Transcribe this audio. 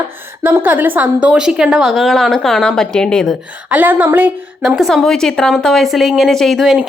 നമുക്കതിൽ സന്തോഷിക്കേണ്ട വകകളാണ് കാണാൻ പറ്റേണ്ടത്. അല്ലാതെ നമുക്ക് സംഭവിച്ച ഇത്രാമത്തെ വയസ്സിൽ ഇങ്ങനെ ചെയ്തു, എനിക്ക്.